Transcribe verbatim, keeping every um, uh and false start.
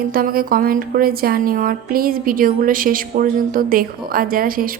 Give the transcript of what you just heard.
কিন্তু আমাকে কমেন্ট করে জানিও। আর প্লিজ ভিডিওগুলো শেষ পর্যন্ত দেখো, আর যারা শেষ।